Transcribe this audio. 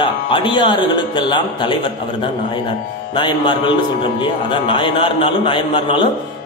அடியாறுகளுக்கெல்லாம் தலைவர் அவர்தான் நாயனார். நாயன்மார்கள்னு சொல்றோம் இல்லையா, அதான் நாயனார்னாலும் நாயன்மார்னாலும்.